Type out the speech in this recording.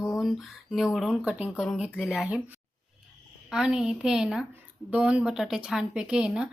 धुवून निवडून कटिंग करून घेतलेले आहे. आणि इथे आहे ना 2 बटाटे छानपैकी आहे ना.